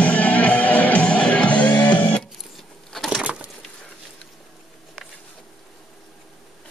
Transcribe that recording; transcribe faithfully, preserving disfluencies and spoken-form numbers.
(no speech)